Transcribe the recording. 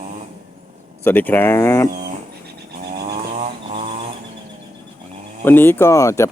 สวัสดีครับ วันนี้ก็จะ